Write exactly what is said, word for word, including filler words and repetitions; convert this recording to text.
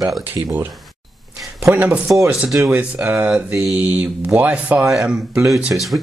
About the keyboard. Point number four is to do with uh, the Wi-Fi and Bluetooth. If we